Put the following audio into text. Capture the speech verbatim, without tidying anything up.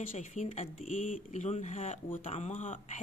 شايفين قد إيه لونها وطعمها.